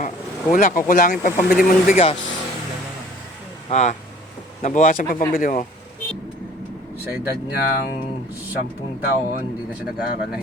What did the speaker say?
Kulang, kukulangin pa pambili mo ng bigas. Ha? Nabawasan pa pambili mo. Sa edad niyang 10 taon, hindi na siya nag-aaral.